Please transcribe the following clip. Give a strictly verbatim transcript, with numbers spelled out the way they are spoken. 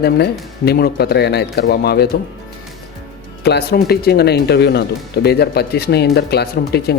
એમને નિમણૂક પત્ર એનાયત કરવામાં આવ્યું હતું. ક્લાસરૂમ ટીચિંગ અને ઇન્ટરવ્યૂ હતું, તો બે હજાર પચીસની અંદર ક્લાસરૂમ ટીચિંગ.